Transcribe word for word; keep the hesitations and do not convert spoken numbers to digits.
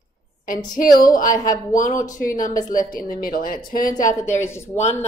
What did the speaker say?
until I have one or two numbers left in the middle. And it turns out that there is just one